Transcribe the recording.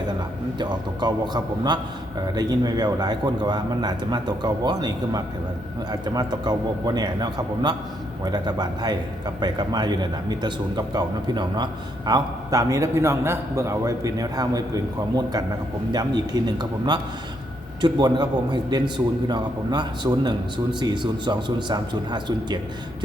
กันล่ะมันจะออกตัวเก่าบ่ครับผมเนาะได้ยินแว่วๆหลายคนก็ว่ามันน่าจะมาตัวเก่าบ่นี่คือมักแต่ว่าอาจจะมาตัวเก่าบ่บ่แน่เนาะครับผมเนาะหวยรัฐบาลไทยกลับไปกลับมาอยู่เนี่ยนะมีแต่ศูนย์กับเก่าเนาะพี่น้องเนาะเอาตามนี้นะพี่น้องนะเบิ่งเอาไว้เป็นแนวทางไว้เป็นข้อมูลกันนะครับผมย้ำอีกทีหนึ่งครับผมเนาะ ชุดบนครับผมให้เด่นศูนย์พี่น้องครับผมเนาะ01 04 02 03 05 07